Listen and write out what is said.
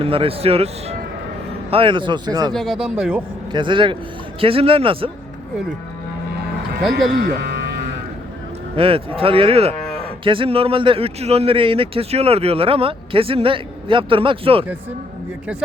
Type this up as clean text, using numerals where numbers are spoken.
Bunları istiyoruz. Hayırlısı olsun abi. Kesecek adam da yok. Kesecek. Kesimler nasıl? Ölü. Gel gel iyi ya. Evet, ithal geliyor da. Kesim normalde 310 liraya inek kesiyorlar diyorlar ama kesimle yaptırmak zor. Kesim.